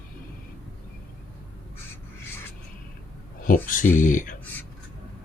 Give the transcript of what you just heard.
64